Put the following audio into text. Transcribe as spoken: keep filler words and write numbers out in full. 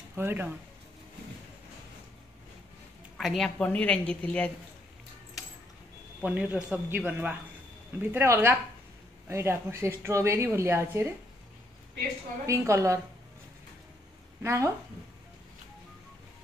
ଶହେ ଟଙ୍କା। ଆଜ୍ଞା ପନିର ଆଣିଥିଲି ଆଜି, ପନିରର ସବଜି ବନବା। ଭିତରେ ଅଲଗା ଏଇଟା ସେ ଷ୍ଟ୍ରବେରୀ ଭଳିଆ ଅଛି ରେ, ପିଙ୍କ କଲର୍ ନା ହୋ।